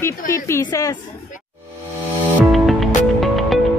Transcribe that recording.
50 pieces.